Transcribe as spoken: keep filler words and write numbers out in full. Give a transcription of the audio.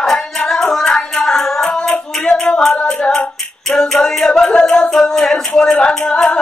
సూర్య మహారాజా, నేను చదివే బల్లల్లో చదువు నేర్చుకొని రాగా.